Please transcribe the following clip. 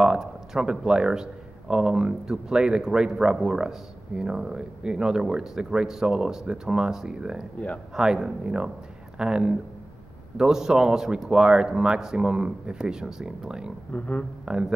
Taught trumpet players to play the great bravuras, you know, in other words, the great solos, the Tomasi, the Haydn, you know, and those solos required maximum efficiency in playing. Mm-hmm. And